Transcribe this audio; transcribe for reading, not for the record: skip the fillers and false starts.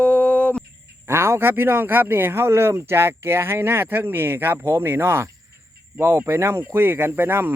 ม เอาครับพี่น้องครับนี่เฮาเริ่มจากแกะไฮ่นาเทิงนี่ครับผมนี่เนาะ เว้าไปนำคุยกันไปนำ